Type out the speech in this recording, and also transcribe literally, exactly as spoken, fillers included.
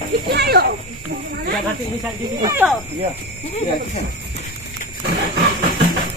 Iki ayo. Ya, nanti ini saya gini. Ayo. Iya. Iya.